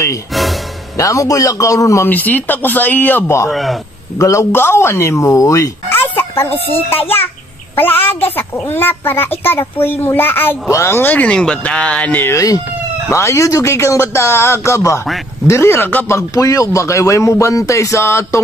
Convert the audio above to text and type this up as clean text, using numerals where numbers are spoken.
Uy. Namo ko'y lakaw ron, mamisita ko sa iya ba? Galaw-gawan ni mo, uy. Ay, sa pamisita ya. Palaaga sa kuuna para ikaw na pu'y mulaag. Wa nga gining bataan ni, uy. Maayo jud kay kang bataa ka ba? Diri ra ka pagpuyo ba kay way mo bantay sa atong.